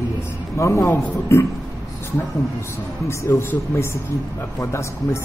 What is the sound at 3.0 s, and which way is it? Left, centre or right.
Speech, left.